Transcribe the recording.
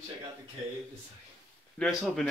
Check out the cave. It's like. Dude, I saw a banana.